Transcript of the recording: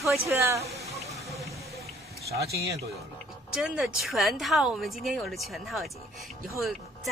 拖车，啥经验都有了。真的全套。我们今天有了全套经验，以后。在。